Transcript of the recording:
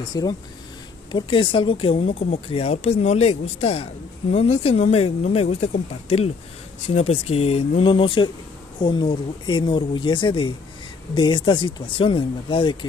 Les sirvan, porque es algo que a uno como criador pues no le gusta, no es que no me guste compartirlo, sino pues que uno no se enorgullece de estas situaciones, ¿verdad? De que